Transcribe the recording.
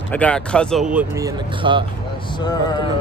I got Cuzzo with me in the cut. Yes, sir.